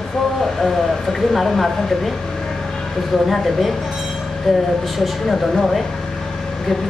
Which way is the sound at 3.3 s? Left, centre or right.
Centre.